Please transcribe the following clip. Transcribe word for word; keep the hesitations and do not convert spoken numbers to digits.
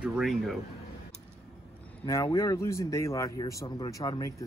Durango. Now we are losing daylight here, so I'm gonna try to make this.